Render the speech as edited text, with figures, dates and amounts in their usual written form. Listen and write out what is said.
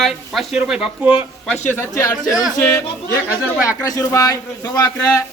500 रुपये बाप्पू, 500, 700, 800, 900, 1000 रुपये, 1100 रुपये, 11.25.